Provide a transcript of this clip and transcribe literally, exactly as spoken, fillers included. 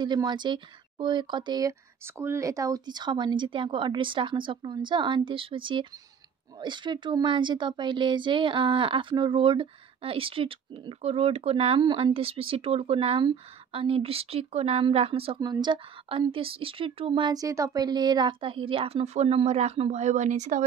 म चाहिँ कोही कतै स्कुल यताउति छ भने चाहिँ त्यहाँको एड्रेस राख्न सक्नुहुन्छ। अनि त्यसपछि स्ट्रिट टूमा चाहिँ तपाईँले चाहिँ आफ्नो रोड, स्ट्रिटको रोडको नाम, अनि त्यसपछि टोलको नाम अनि डिस्ट्रिक्टको नाम राख्न सक्नुहुन्छ। अनि त्यस स्ट्रिट टूमा चाहिँ तपाईँले राख्दाखेरि आफ्नो फोन नम्बर राख्नुभयो भने चाहिँ तपाईँ।